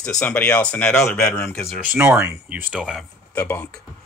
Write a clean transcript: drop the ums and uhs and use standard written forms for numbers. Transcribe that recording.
to somebody else in that other bedroom because they're snoring. You still have the bunk.